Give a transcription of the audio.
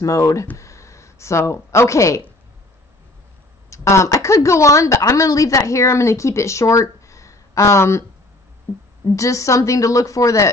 Mode. So, okay. I could go on, but I'm going to leave that here. I'm going to keep it short. Just something to look for that.